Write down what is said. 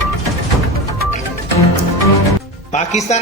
Pakistan.